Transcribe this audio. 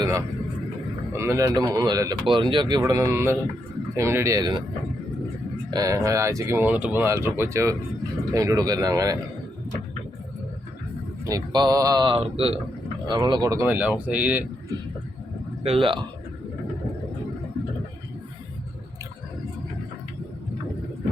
1, 2, 3 അല്ലല്ലോ. പൊറിഞ്ചൊക്കെ ഇവിടെ നിന്ന് സിമെന്റ് അടിയായിരുന്നു. ഒരാഴ്ചക്ക് 3 ട്രിപ്പ് 4 ട്രിപ്പ് വെച്ച് സിമെൻറ്റ് കൊടുക്കുമായിരുന്നു. അങ്ങനെ ഇപ്പോൾ അവർക്ക് നമ്മൾ കൊടുക്കുന്നില്ല, നമുക്ക് സെയിൽ ഇല്ല.